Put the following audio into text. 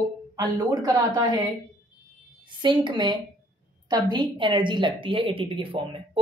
Unload कराता है sink में, तब भी एनर्जी लगती है एटीपी के फॉर्म में।